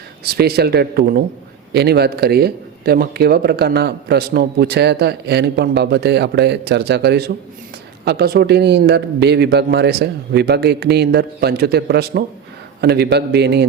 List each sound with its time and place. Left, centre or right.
0.3 s speech: right